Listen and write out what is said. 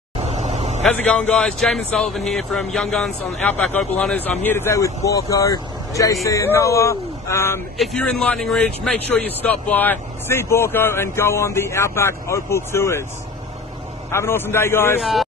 How's it going, guys? Jamin Sullivan here from Young Guns on Outback Opal Hunters. I'm here today with Borko, JC and Noah. If you're in Lightning Ridge, make sure you stop by, see Borko and go on the Outback Opal Tours. Have an awesome day, guys. Yeah.